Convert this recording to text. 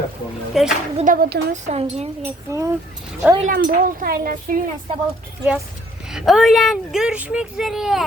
Görüşürüz. Bu da botumuz son. Öğlen bu oltayla Sülünas'ta balık tutacağız. Öğlen görüşmek üzere.